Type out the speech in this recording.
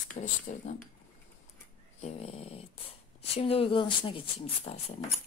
Karıştırdım. Evet. Şimdi uygulanışına geçeyim isterseniz.